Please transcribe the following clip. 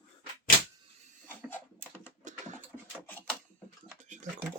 To się tak.